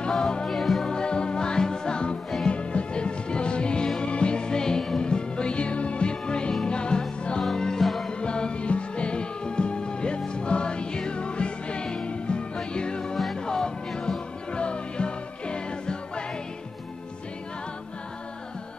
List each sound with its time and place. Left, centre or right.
0.1 s music: centre
0.5 s music: centre
0.8 s music: left
7.8 s music: centre
8.1 s music: left
13.1 s music: centre
13.5 s music: centre